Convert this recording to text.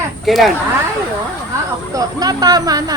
Kailan? Ay, oh. Ah, October. Na, tama na.